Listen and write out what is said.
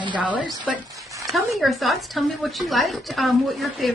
But tell me your thoughts. Tell me what you liked, what your favorite.